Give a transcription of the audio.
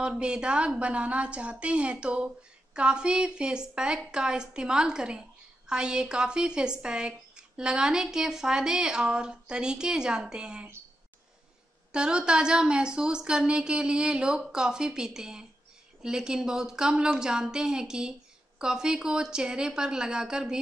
और बेदाग बनाना चाहते हैं तो coffee face pack का इस्तेमाल करें। आइए coffee face pack लगाने के फ़ायदे और तरीके जानते हैं। तरोताज़ा महसूस करने के लिए लोग कॉफ़ी पीते हैं, लेकिन बहुत कम लोग जानते हैं कि कॉफ़ी को चेहरे पर लगाकर भी।